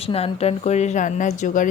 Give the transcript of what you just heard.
স্নান টান করে রান্নার জোগাড়।